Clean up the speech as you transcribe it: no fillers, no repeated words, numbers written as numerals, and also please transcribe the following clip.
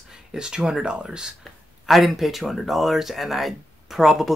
is $200. I didn't pay $200, and I probably